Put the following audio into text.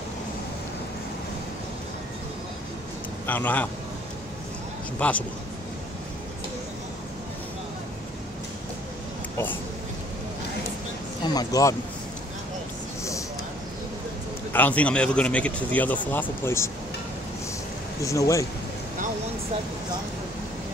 I don't know how. It's impossible. Oh. Oh my God. I don't think I'm ever going to make it to the other falafel place. There's no way. Not 1 second.